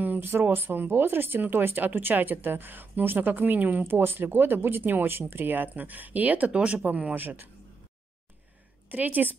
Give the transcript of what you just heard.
Взрослом возрасте, ну то есть отучать это нужно как минимум после года, будет не очень приятно. И это тоже поможет. Третий